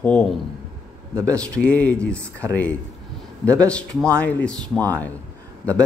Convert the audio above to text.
Home. The best age is courage. The best smile is smile. The